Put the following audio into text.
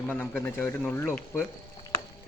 നമുക്കെന്ന് വെച്ചാൽ ഒരു നുള്ളുപ്പ്.